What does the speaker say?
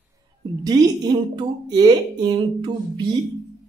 D into A into B.